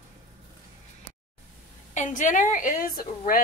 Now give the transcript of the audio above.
And dinner is ready.